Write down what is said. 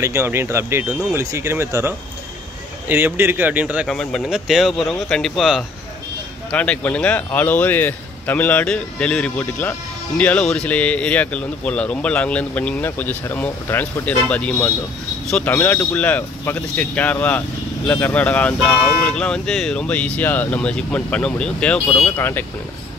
கிடைக்கும் அப்படின்ற அப்டேட் வந்து உங்களுக்கு சீக்கிரமே தரோம். இது எப்படி இருக்குது அப்படின்றத கமெண்ட் பண்ணுங்கள். தேவைப்படுறவங்க கண்டிப்பாக காண்டாக்ட் பண்ணுங்கள். All over Tamil Nadu delivery போட்டுக்கலாம். இந்தியாவில் ஒரு சில ஏரியாக்கள் வந்து போடலாம். ரொம்ப லாங்லேருந்து பண்ணிங்கன்னா கொஞ்சம் சிரமம், டிரான்ஸ்போர்ட்டே ரொம்ப அதிகமாக இருந்துடும். ஸோ தமிழ்நாட்டுக்குள்ளே பக்கத்து ஸ்டேட் கேரளா இல்லை கர்நாடகா, ஆந்திரா அவங்களுக்குலாம் வந்து ரொம்ப ஈஸியாக நம்ம ஷிப்மெண்ட் பண்ண முடியும். தேவைப்படுறவங்க காண்டாக்ட் பண்ணுங்கள்.